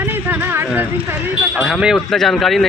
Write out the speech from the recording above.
नहीं था ना, 8-10 दिन पहले ही पता। और हमें उतना जानकारी नहीं।